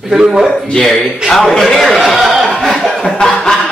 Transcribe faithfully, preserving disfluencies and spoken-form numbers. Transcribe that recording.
What? Jerry. Oh, Jerry!